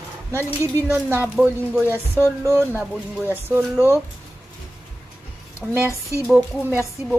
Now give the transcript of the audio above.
Nalingi bino na bolingo ya solo, na bolingo ya solo. Merci beaucoup, merci beaucoup.